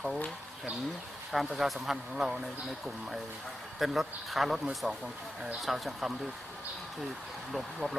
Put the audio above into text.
เขาเห็นการประชาสัมพันธ์ของเราในกลุ่มไอ้เต็นท์รถค้ารถมือสองของชาวเชียงคำที่ รวบรวม